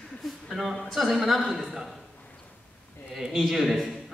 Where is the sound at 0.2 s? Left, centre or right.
Centre.